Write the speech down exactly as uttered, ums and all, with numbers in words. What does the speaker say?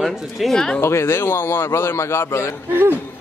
It's a team, bro. Okay, they want one, my brother and my god brother.